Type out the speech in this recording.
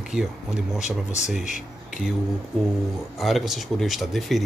Aqui, ó, onde mostra para vocês que a área que você escolheu está deferida.